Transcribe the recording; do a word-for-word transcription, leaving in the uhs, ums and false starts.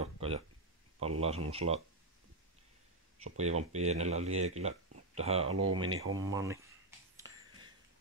Ja palaa semmoisella sopivan pienellä liekillä tähän alumiinihommaan. Niin.